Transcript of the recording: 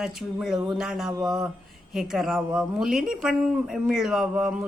मिळवून आणावं, हे करावं, मुलींनी पण मिळवावं.